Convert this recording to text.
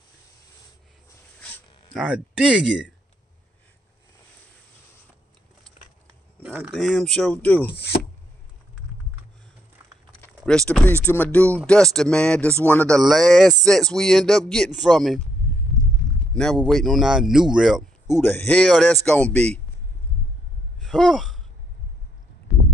I dig it. I damn sure do. Rest in peace to my dude Dusty, man. This is one of the last sets we end up getting from him. Now we're waiting on our new rep. Who the hell that's gonna be? Huh.